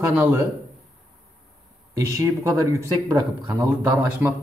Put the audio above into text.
Kanalı eşiği bu kadar yüksek bırakıp kanalı dar açmak.